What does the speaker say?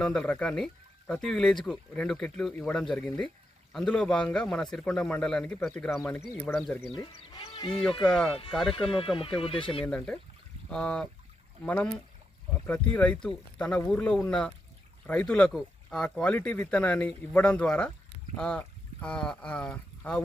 200 రకాన్ని ప్రతి విలేజ్కు 2 కిట్లు ఇవ్వడం జరిగింది. అందులో భాగంగా మన సిరికొండ మండలానికి ప్రతి గ్రామానికి ఇవ్వడం జరిగింది. ఈ యొక్క కార్యక్రమం యొక్క ముఖ్య ఉద్దేశం ఏంటంటే, మనం ప్రతి రైతు తన ఊర్లో ఉన్న రైతులకు ఆ క్వాలిటీ విత్తనాన్ని ఇవ్వడం ద్వారా ఆ.